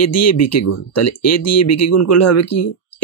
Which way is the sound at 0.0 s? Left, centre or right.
Left.